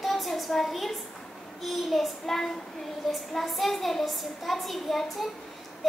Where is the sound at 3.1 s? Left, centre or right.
Centre.